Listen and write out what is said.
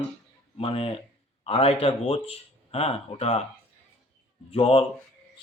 মানে 2.5টা গোছ, হ্যাঁ, ওটা জল।